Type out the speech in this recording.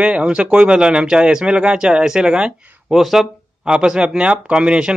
उनसे कोई मतलब नहीं, हम चाहे इसमें लगाएं चाहे ऐसे लगाएं, वो सब आपस में अपने आप कॉम्बिनेशन।